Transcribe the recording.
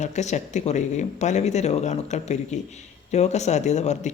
ശക്തി കുറയുകയും പലവിധ രോഗാണുക്കൾ പെരുകി രോഗസാധ്യത.